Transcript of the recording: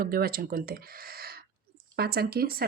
योग्य वाचन कोणते? 5 अंकी.